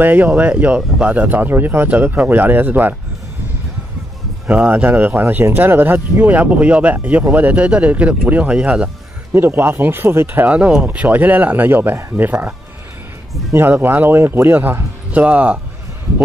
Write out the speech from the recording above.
摆摇摆摇，把这张头，你看这个客户家里也是断了，是吧？咱这个换成新，咱这个它永远不会摇摆。一会儿我在这里给它固定上一下子。你这刮风，除非太阳能飘起来了，那摇摆没法了。你像这管子，我给你固定上，是吧？固